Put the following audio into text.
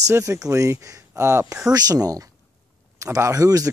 Specifically personal about who's the